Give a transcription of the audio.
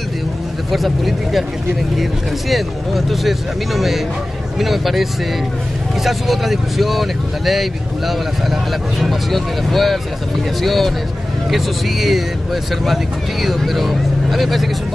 De fuerzas políticas que tienen que ir creciendo, ¿no? Entonces, a mí no me parece, quizás hubo otras discusiones con la ley vinculada a la conformación de la fuerza, las afiliaciones, que eso sí puede ser más discutido, pero a mí me parece que es un